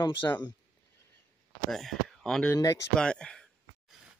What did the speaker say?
Film something. But on to the next spot.